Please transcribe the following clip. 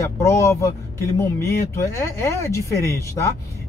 A prova, aquele momento, é diferente, tá?